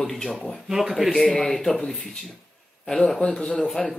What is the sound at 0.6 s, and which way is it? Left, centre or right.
Speech, centre.